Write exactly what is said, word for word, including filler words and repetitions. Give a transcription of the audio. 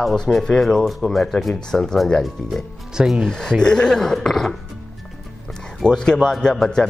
उसमें फेल हो, उसको मैट्रिक की सनद ना जारी की जाए। सही सही। उसके बाद जब बच्चा।